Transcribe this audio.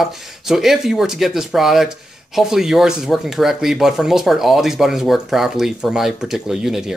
So if you were to get this product, hopefully yours is working correctly, but for the most part, all these buttons work properly for my particular unit here.